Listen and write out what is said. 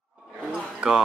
ก็